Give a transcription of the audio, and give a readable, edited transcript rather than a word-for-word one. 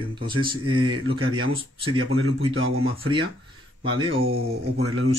Entonces lo que haríamos sería ponerle un poquito de agua más fría, ¿vale? O ponerle en un